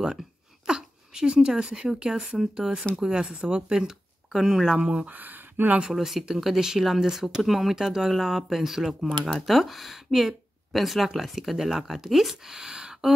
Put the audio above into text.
Da, și sincer să fiu, chiar sunt curioasă să văd, pentru că nu l-am folosit încă, deși l-am desfăcut, m-am uitat doar la pensulă cum arată. E pensula clasică de la Catrice.